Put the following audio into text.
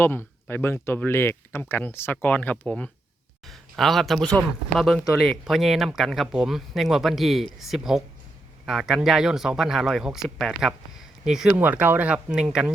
มไปเบิ่งตัวเลขนำกันสะกอนครับผม เอาครับท่านผู้ชมมาเบิ่งตัวเลขพ่อใหญ่นำกันครับผมในงวดวันที่ 16 กันยายน 2568 ครับ นี่คืองวดเก่านะครับ 1 กัน